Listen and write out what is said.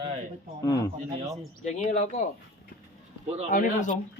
ไปต่อ ดินเหนียว อย่างนี้เราก็ เอานี่ผสม